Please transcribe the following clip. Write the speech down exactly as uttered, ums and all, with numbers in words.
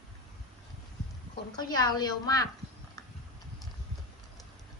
ขนเขายาวเร็วมาก